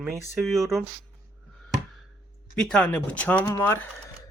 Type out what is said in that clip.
Seviyorum. Bir tane bıçağım var.